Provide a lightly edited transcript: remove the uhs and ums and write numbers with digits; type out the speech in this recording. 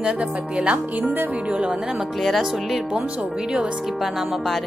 பற்றியெல்லாம் இந்த வீடியோவில் வந்து நம்ம கிளியராக சொல்லியிருப்போம். ஸோ வீடியோவை ஸ்கிப் பண்ணாமல் பாருங்க.